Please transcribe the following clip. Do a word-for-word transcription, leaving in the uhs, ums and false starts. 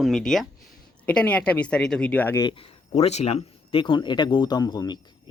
Media, এটা নিয়ে একটা বিস্তারিত ভিডিও আগে করেছিলাম। দেখুন, এটা গৌতম ভৌমিক।